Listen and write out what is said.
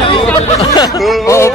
Oo.